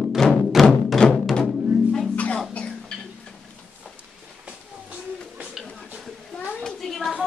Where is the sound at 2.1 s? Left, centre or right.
Left.